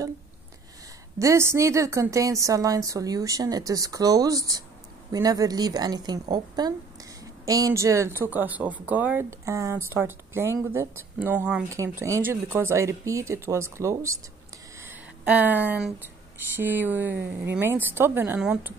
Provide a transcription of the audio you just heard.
This needle contains saline solution. It is closed. We never leave anything open. Angel took us off guard and started playing with it. No harm came to Angel because, I repeat, it was closed. And she remained stubborn and wanted to